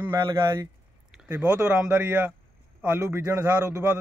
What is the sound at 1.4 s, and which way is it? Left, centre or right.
Speech, centre.